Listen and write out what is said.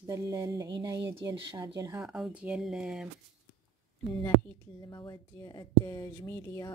للعنايه ديال الشعر ديالها او ديال من ناحية المواد التجميلية.